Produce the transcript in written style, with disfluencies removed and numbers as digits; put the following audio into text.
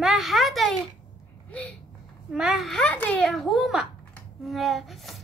ما هذا يا هوما؟